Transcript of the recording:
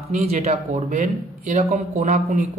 আপনি যেটা করবেন, এরকম কোনাকুনি।